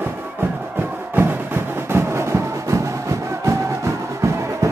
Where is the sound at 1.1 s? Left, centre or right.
Right.